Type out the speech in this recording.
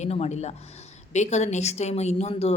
ಏನೂ ಮಾಡಿಲ್ಲ. ಬೇಕಾದರೆ ನೆಕ್ಸ್ಟ್ ಟೈಮ್ ಇನ್ನೊಂದು.